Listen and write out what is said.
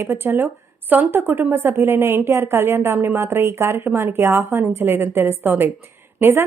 నేపథ్యంలో సొంత కుటుంబ సభ్యులైన ఎన్టీఆర్, కళ్యాణ్ రామ్ని మాత్రం ఈ కార్యక్రమానికి ఆహ్వానించలేదని తెలుస్తోంది. నిజానికి.